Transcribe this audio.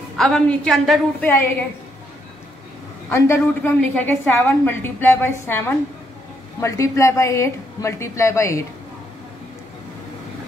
अब हम नीचे अंदर रूट पे आएंगे, अंदर रूट पे हम लिखेंगे 7 multiply by 7 multiply by 8 multiply by 8।